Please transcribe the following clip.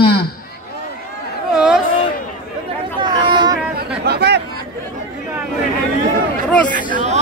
Terus.